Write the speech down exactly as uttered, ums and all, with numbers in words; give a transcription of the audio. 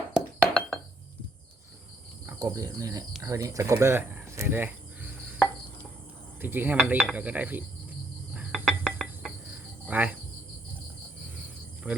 เอากบดินี่เนี่ยเอานี้ ใส่กบได้เลย ใส่เลย จริงๆให้มันละเอียดก่อนก็ได้พี่ ไป